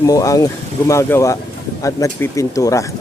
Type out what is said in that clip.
Ang gumagawa at nagpipintura.